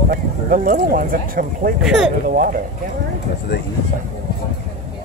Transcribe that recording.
The little ones are completely under the water. That's what they eat.